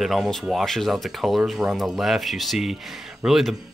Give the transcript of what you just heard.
It almost washes out the colors, where on the left you see really the